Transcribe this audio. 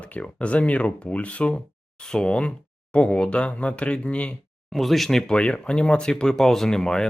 Заміру пульсу, сон, погода на 3 дні, музичний плеєр, анімації плей-паузи немає.